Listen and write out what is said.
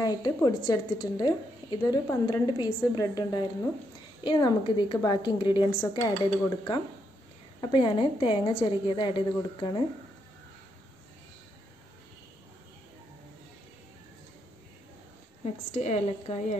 ആയിട്ട് പൊടിച്ചെടുത്തിട്ടുണ്ട്. ഇതൊരു 12 പീസ് ബ്രെഡ് ഉണ്ടായിരുന്നു. ഇനി നമുക്കിതിലേക്ക് ബാക്കി ഇൻഗ്രീഡിയൻസൊക്കെ ആഡ് ചെയ്ത് കൊടുക്കാം. അപ്പോൾ ഞാൻ തേങ്ങ ചിരകിയത് ആഡ് ചെയ്ത് കൊടുക്കുകയാണ്. നെക്സ്റ്റ് ഏലക്കായ.